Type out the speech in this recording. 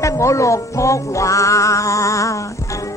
得我落魄話。